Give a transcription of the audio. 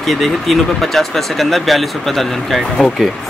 ये देखिए 3 रुपये 50 पैसे के अंदर 42 रुपये दर्जन के आइटम। ओके।